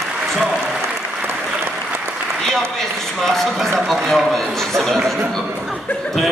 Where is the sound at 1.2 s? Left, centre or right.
Right.